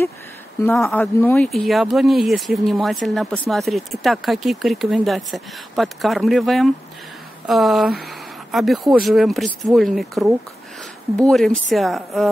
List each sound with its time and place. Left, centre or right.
0.7 s speech: centre